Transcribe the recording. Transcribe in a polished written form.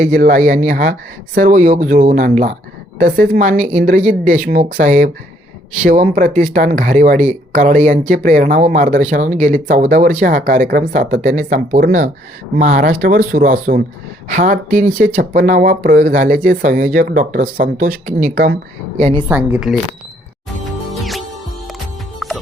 जिल्हा यांनी हा सर्व योग जुळवून आणला. तसेच मान्य इंद्रजित देशमुख साहेब, शिवम प्रतिष्ठान, घारेवाडी, कराड यांचे प्रेरणा व मार्गदर्शनातून गेली 14 वर्षे हा कार्यक्रम सातत्याने संपूर्ण महाराष्ट्रभर सुरू असून हा 356वा प्रयोग झाल्याचे संयोजक डॉक्टर संतोष निकम यांनी सांगितले.